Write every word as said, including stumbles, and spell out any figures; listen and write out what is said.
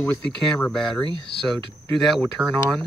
With the camera battery. So to do that, we'll turn on.